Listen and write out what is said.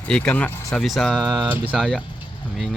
Ika nga, sabi sa Bisaya. May.